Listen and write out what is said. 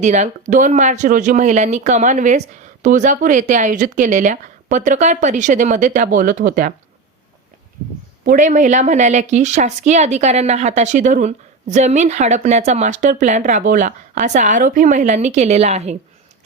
दिनांक 2 मार्च रोजी महिलांनी कमान वेस तुळजापूर येथे आयोजित केलेल्या पत्रकार परिषदेमध्ये त्या बोलत होत्या. पुढे महिला म्हणाल्या की, शासकीय अधिकाऱ्यांना हाताशी धरून जमीन हडपण्याचा मास्टर प्लॅन राबवला असा आरोपही महिलांनी केलेला आहे.